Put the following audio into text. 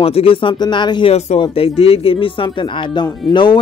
Want to get something out of here, so if they did get me something, I don't know.